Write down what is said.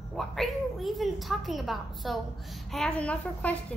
What are you even talking about? So I have another question.